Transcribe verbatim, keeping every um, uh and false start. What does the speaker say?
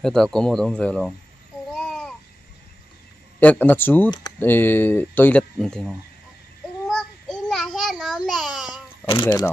Hetah commode a awm ve lo. Ek na chu ihh toilet an ti maw? Awm ve lo.